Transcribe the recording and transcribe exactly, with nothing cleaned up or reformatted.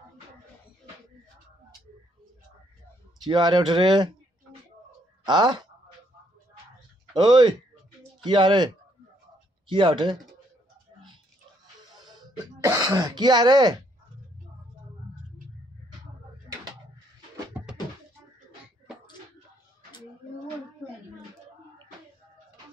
কি আরে ওঠে রে? আ ওই কি আরে কি আ ওঠে কি আরে?